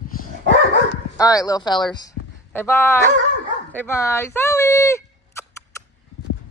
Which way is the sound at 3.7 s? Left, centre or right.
Centre.